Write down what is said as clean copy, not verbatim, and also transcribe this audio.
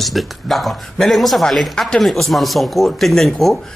Si dëkk. D'accord, mais léegi Moustapha, léegi àtte nañ Ousmane Sonko, tëj nañ ko.